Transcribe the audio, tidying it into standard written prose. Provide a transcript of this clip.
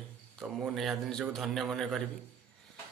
ତ ମୁଁ ନିହାତି ନିଜକୁ ଧନ୍ୟ ମନେ କରିବି।